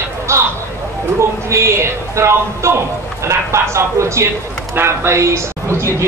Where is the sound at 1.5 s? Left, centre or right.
Right.